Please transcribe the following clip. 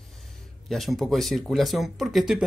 Y haya un poco de circulación, porque estoy